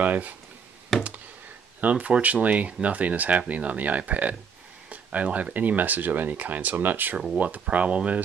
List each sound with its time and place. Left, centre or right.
0.0 s speech: right
0.9 s a sound: centre
1.8 s speech: right